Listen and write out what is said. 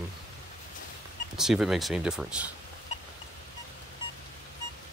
Let's see if it makes any difference.